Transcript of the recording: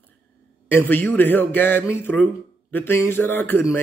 And for you to help guide me through the things that I couldn't make.